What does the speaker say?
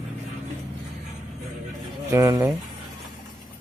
చూడండి.